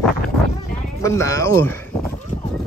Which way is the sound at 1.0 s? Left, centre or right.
Centre.